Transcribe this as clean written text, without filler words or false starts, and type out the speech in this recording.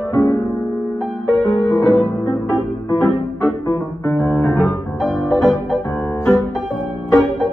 (no speech)